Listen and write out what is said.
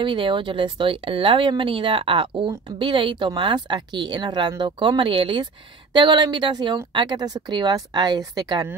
Video yo les doy la bienvenida a un videito más aquí en Ahorrando con Marielis. Te hago la invitación a que te suscribas a este canal.